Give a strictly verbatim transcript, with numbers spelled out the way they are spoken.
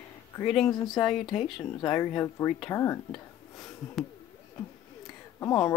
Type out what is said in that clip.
Greetings and salutations. I have returned. I'm on.